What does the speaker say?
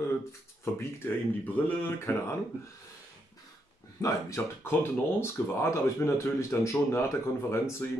Verbiegt er ihm die Brille? Keine Ahnung. Nein, ich habe Contenance gewahrt, aber ich bin natürlich dann schon nach der Konferenz zu ihm